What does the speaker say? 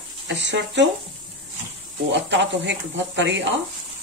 قشرته وقطعته هيك بهالطريقة.